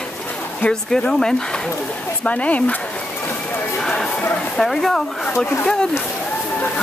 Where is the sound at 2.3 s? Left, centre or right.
Left.